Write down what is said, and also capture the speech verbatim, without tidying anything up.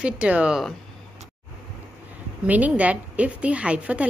It uh, meaning that if the hypothalamus